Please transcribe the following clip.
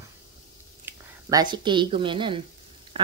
맛있게 익으면은.